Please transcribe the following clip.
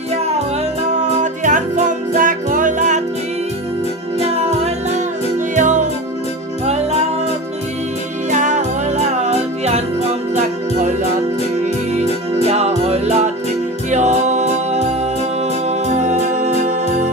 Ja, holla, die Hand vom Sack, holla, tri, ja, holla, trio, holla, tri, ja, holla, die Hand vom Sack, holla, tri, ja, holla, tri, jo.